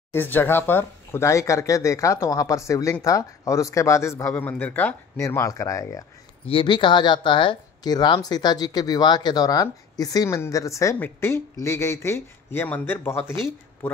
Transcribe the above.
इस जगह पर खुदाई करके देखा तो वहाँ पर शिवलिंग था और उसके बाद इस भव्य मंदिर का निर्माण कराया गया। ये भी कहा जाता है कि राम सीता जी के विवाह के दौरान इसी मंदिर से मिट्टी ली गई थी। ये मंदिर बहुत ही पुराना।